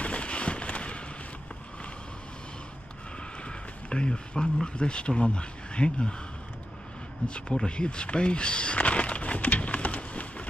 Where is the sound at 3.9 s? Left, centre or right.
Left.